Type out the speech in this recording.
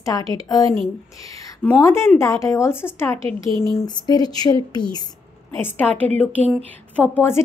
Started earning. More than that, I also started gaining spiritual peace. I started looking for positive.